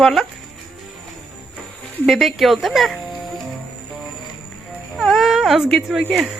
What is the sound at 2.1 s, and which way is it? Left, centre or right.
Speech, centre.